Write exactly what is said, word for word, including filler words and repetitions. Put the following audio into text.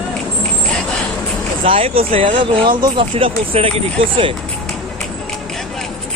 যাই করছে, রোনালদো জার্সিটা করছে, এটা কি ঠিক করছে?